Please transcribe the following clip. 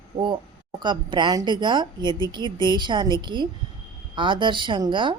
ఒక బ్రాండ్గా ఎదిగి దేశానికి ఆదర్శంగా.